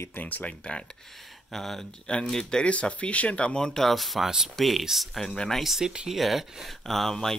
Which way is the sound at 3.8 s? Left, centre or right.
Centre.